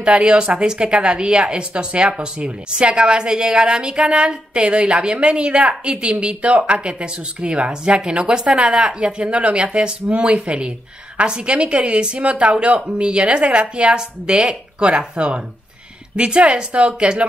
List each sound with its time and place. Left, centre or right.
0.0 s a woman's voice: right